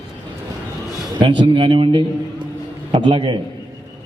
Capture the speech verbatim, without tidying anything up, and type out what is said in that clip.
Pension కానివ్వండి, అట్లాగే.